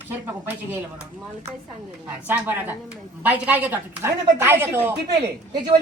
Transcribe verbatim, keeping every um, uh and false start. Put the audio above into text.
शिरप्या पैसे गेले म्हणून. मला काय सांगेल? हा, सांग बरं आता, बाईचे काय घेतो तू? नाही, नाही, पण काय घेतो? टिपेले त्याची.